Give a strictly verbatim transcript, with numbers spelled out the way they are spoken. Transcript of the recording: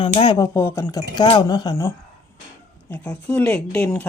ได้พอๆกันกับเก้าเนาะค่ะเนาะ นี่ค่ะคือเลขเด่นค่ะ